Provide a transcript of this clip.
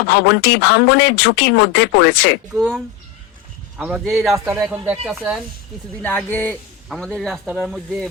ভবনটি ভাঙ্গনের ঝুঁকির মধ্যে পড়েছে। আমরা যে রাস্তাটা এখন দেখতেছেন, কিছুদিন আগে আমাদের রাস্তাটার মধ্যে।